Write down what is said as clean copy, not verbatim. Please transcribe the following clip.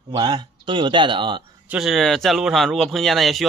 碗都有带的啊，就是在路上如果碰见那些需要。